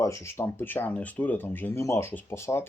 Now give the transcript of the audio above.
Бачу, що там печальна історія, там вже нема що спасати.